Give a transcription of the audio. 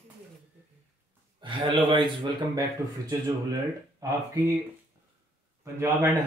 Hello guys, welcome back to Future Job Alert. आपकी Punjab and.